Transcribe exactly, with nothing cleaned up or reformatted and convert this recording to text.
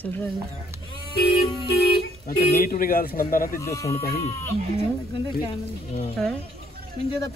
अच्छा नीट वाली गल सुनंदा ना ते जो सुनता ही।